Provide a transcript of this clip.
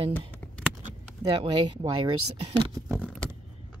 And that way, wires.